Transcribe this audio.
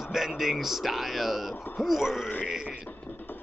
Bending style.